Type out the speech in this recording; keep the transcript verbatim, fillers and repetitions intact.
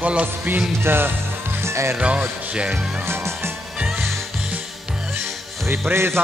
Con lo spint erogeno. Ripresa.